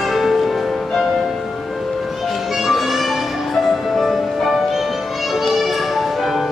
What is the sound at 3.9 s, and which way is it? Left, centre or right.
Music, centre.